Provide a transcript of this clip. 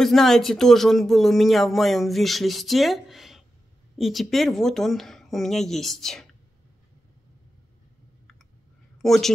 Вы знаете, тоже он был у меня в моем виш-листе. И теперь вот он у меня есть. Очень.